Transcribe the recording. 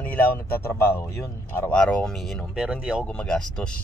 Manila ako nagtatrabaho, yun, araw-araw ako umiinom, pero hindi ako gumagastos.